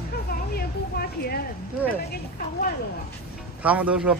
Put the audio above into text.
看房子也不花钱，还能给你看坏了啊。他们都说。